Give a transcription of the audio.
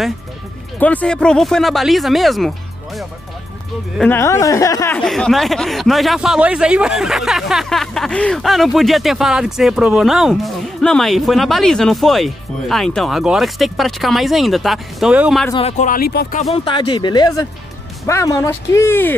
Quando você reprovou, foi na baliza mesmo? Olha, vai falar que reprovei. Não, nós já falou isso aí. Ah, não podia ter falado que você reprovou, não? Não. Não, mas foi na baliza, não foi? Foi. Ah, então, agora que você tem que praticar mais ainda, tá? Então eu e o Marius vai colar ali, pode ficar à vontade aí, beleza? Vai, mano, acho que...